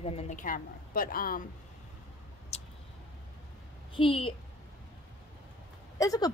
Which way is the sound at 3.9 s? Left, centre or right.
Left.